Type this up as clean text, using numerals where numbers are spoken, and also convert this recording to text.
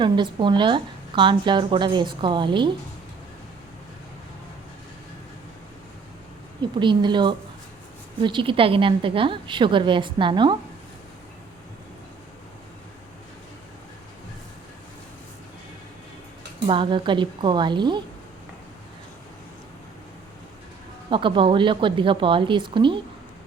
2 స్పూన్ల కార్న్ఫ్లవర్ కూడా వేసుకోవాలి. ఇప్పుడు ఇందులో రుచికి తగినంతగా షుగర్ వేస్తున్నాను. బాగా కలుపుకోవాలి. ఒక బౌల్లో కొద్దిగా పాలు తీసుకుని